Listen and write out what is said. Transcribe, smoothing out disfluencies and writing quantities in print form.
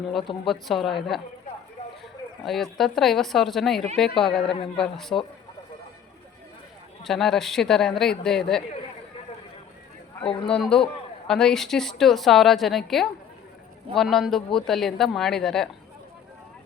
49,000 ಇದೆ. ಹತ್ತತ್ರ 50,000 ಜನ ಇರಬೇಕು ಹಾಗಾದರೆ ಮೆಂಬರ್ಸು. ಜನ ರಶ್ ಇದ್ದಾರೆ ಅಂದರೆ ಇದ್ದೇ ಇದೆ. ಒಂದೊಂದು ಅಂದರೆ ಇಷ್ಟಿಷ್ಟು ಸಾವಿರ ಜನಕ್ಕೆ ಒಂದೊಂದು ಬೂತಲ್ಲಿ ಅಂತ ಮಾಡಿದ್ದಾರೆ.